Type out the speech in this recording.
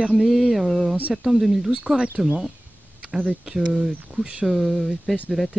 Fermé en septembre 2012 correctement, avec une couche épaisse de la terre.